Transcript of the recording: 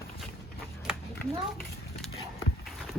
No.